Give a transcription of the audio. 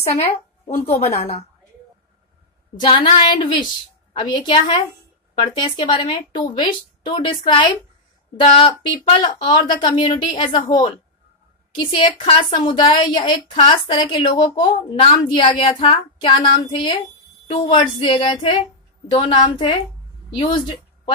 समय उनको बनाना। जाना एंड विश, अब ये क्या है, पढ़ते हैं इसके बारे में। To wish to describe the people और the community as a whole, किसी एक खास समुदाय या एक खास तरह के लोगों को नाम दिया गया था। क्या नाम थे ये? टू वर्ड्स दिए गए थे, दो नाम थे। यूज्ड।